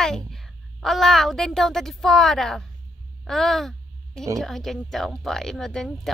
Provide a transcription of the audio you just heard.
Olha lá, o dentão tá de fora. Ah, dentão, pai, meu dentão.